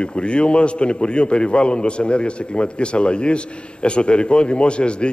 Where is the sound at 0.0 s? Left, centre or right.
Left.